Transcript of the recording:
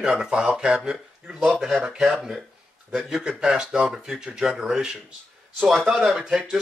On a file cabinet, you'd love to have a cabinet that you could pass down to future generations. So I thought I would take just